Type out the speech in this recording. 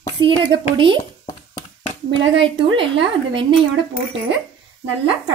சீரக பொடி, மிளகாய்த்தூள் எல்லாம் அந்த வெண்ணெயோட போட்டு நல்லா.